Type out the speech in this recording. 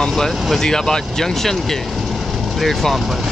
पर, वज़ीराबाद जंक्शन के प्लेटफॉर्म पर।